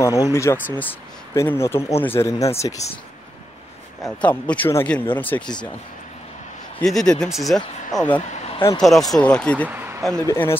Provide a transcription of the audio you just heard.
Olmayacaksınız. Benim notum 10 üzerinden 8. Yani tam buçuğuna girmiyorum, 8 yani. 7 dedim size ama ben hem tarafsız olarak 7 hem de bir Enes.